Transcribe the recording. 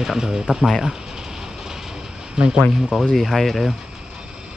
Tạm thời tắt máy đã. Loanh quanh không có gì hay ở đây không.